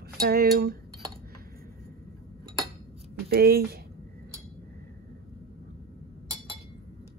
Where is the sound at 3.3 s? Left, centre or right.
Right.